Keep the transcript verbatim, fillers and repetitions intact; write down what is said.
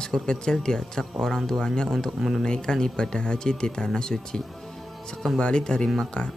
Masykur kecil diajak orang tuanya untuk menunaikan ibadah haji di Tanah Suci. Sekembali dari Makkah,